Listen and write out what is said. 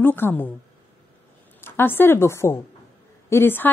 Look am o. I've said it before. It is high.